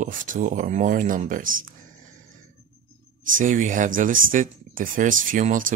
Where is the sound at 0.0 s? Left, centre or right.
Right.